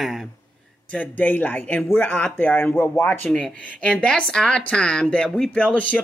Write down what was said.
To daylight, and we're out there and we're watching it. And that's our time that we fellowship.